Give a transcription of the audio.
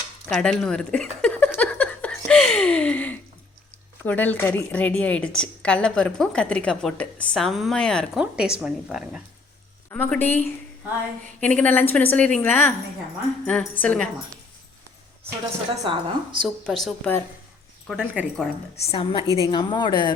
கடல்னு வருது. குடல் கறி ரெடி ஆயிடுச்சு. கடலப்பருப்பும் கத்திரிக்காய் போட்டு செம்மையாக இருக்கும். டேஸ்ட் பண்ணி பாருங்கள். அம்மா குட்டி, ஹாய். எனக்கு நான் லஞ்ச் பண்ண சொல்லிடுறீங்களா? ஆ, சொல்லுங்கள். சுட சுட சாதம். Super super. குடல் கறி குழம்பு. செம்ம. இது எங்கள் அம்மாவோட.